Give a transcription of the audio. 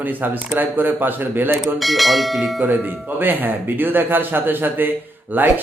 Subscribe করে পাশের bell আইকনটি অল ক্লিক করে দিন। তবে হ্যাঁ, ভিডিও দেখার সাথে সাথে লাইক,